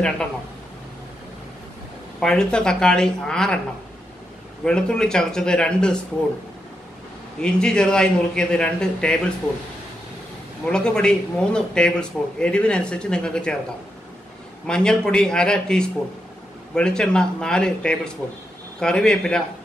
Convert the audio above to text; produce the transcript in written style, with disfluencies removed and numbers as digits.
2 എണ്ണം, പഴുത്ത തക്കാളി 6 എണ്ണം, വെളുത്തുള്ളി ചതച്ചത് 2 സ്പൂൺ, ഇഞ്ചി ചെറുതായി നുറുക്കിയത് 2 ടേബിൾ സ്പൂൺ, മുളക് പൊടി 3 ടേബിൾ സ്പൂൺ, എരിവിനനുസരിച്ച് നിങ്ങൾക്ക് ചേർക്കാം, മഞ്ഞൾപ്പൊടി അര ടീസ്പൂൺ, വെളിച്ചെണ്ണ 4 ടേബിൾ സ്പൂൺ, കറിവേപ്പില.